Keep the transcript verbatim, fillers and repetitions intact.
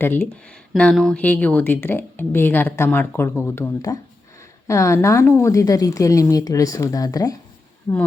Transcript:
ನಾನು ಹೇಗೆ ಓದಿದರೆ ಬೇಗ ಅರ್ಥ ಮಾಡ್ಕೊಳ್ಬಹುದು ಅಂತ. ನಾನು ಓದಿದ ರೀತಿಯಲ್ಲಿ ನಿಮಗೆ ತಿಳಿಸುವುದಾದರೆ.